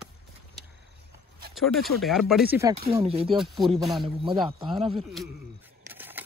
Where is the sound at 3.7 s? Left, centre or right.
Centre.